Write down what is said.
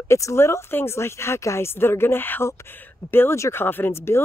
It's little things like that, guys, that are going to help build your confidence, build